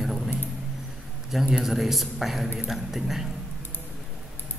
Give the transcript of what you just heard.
Hero នេះអញ្ចឹងយើងសេរី space ឲ្យវាដាក់បន្តិចណា។